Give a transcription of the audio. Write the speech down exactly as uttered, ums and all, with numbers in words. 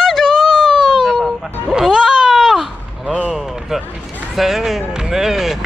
우와. 하나, 둘, 셋, 넷.